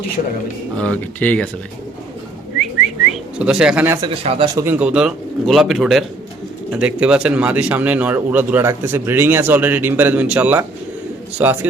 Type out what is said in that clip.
2500 টাকা ভাই। ওকে, ঠিক আছে ভাই। তো দর্শক, এখানে আছে একটা সাদা শৌখিন কবুতর, গোলাপি ঠোঁটের, দেখতে পাচ্ছেন মাদি সামনে নর উড়া দুরা রাখতেছে, ব্রিডিং আছে অলরেডি, ডিম পেরে দেবো ইনশাল্লাহ। সো আজকে।